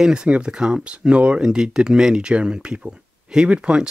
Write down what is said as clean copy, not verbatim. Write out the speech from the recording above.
Anything of the camps, nor indeed did many German people. He would point